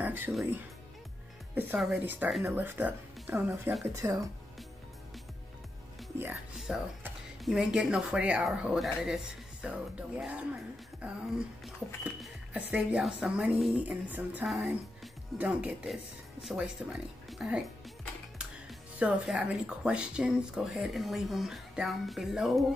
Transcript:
Actually, it's already starting to lift up. I don't know if y'all could tell. Yeah, so you ain't getting no 48-hour hold out of this. So don't waste your money. Hope I saved y'all some money and some time. Don't get this. It's a waste of money. All right. So if you have any questions, go ahead and leave them down below.